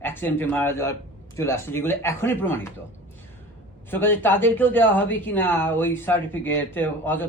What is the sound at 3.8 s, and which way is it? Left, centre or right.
Speech, centre.